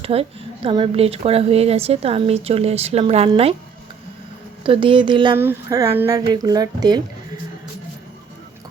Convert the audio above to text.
হয়। তো আমার ব্লেড করা হয়ে গেছে, তো আমি চলে আসলাম রান্নায়। তো দিয়ে দিলাম রান্নার রেগুলার তেল।